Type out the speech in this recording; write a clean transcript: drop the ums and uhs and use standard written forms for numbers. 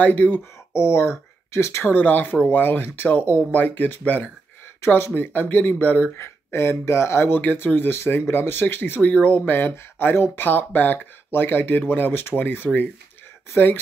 I do, or just turn it off for a while until old Mike gets better. Trust me, I'm getting better, and I will get through this thing, but I'm a 63-year-old man. I don't pop back like I did when I was 23. Thanks.